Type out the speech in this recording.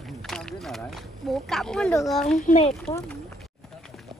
Bố cõng con được không? Mệt quá.